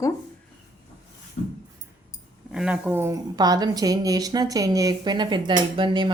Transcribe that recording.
నాకు పాదం చేంజ్ చేసినా చేంజ్ చేయకపోయినా పెద్ద ఇబ్బంది ఏం.